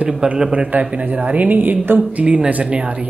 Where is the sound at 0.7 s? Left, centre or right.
Right.